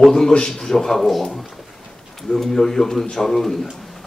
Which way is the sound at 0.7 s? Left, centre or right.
Centre.